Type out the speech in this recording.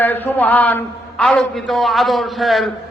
সুমহান আলোকিত আদর্শের।